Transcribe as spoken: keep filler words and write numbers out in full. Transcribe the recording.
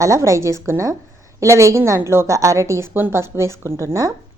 అలా ఫ్రై చేసుకున్నా. ఇలా వేగిన దాంట్లో ఒక అర టీ స్పూన్ పసుపు వేసుకుంటున్నా.